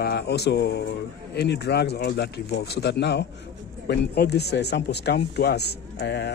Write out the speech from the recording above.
Also any drugs, all that revolves, so that now when all these samples come to us,